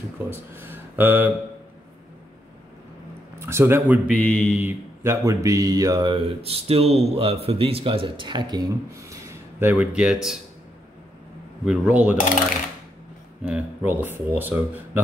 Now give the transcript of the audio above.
Too close. So that would be still for these guys attacking. They would get, we'd roll a die, roll a 4, so